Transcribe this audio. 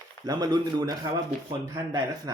แล้วมาลุ้นกันดูนะครับว่าบุคคลท่านใดลักษณะ